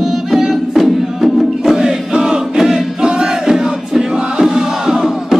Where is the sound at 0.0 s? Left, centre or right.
Centre.